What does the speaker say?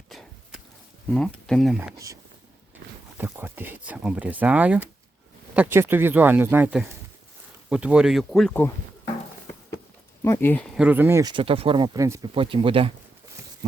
Ну, тим не менше. Так от, дивіться, обрізаю. Так чисто візуально, знаєте, утворюю кульку. Ну і розумію, що та форма, в принципі, потім буде.